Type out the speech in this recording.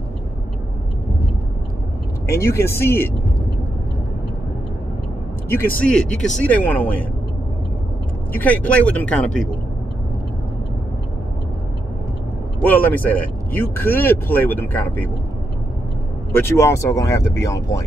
And you can see it. You can see it. You can see they want to win. You can't play with them kind of people. Well, let me say that. You could play with them kind of people, but you also going to have to be on point.